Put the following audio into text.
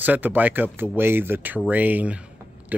Set the bike up the way the terrain